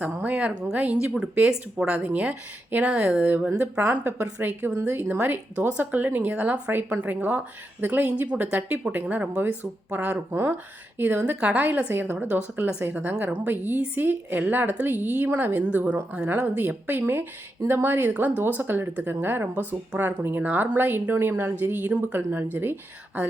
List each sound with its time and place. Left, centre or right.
0.0 s a woman's voice: right
2.0 s a woman's voice: right
3.2 s a woman's voice: right
3.8 s a woman's voice: right
4.4 s a woman's voice: right